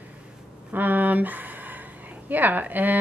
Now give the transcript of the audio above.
Yeah,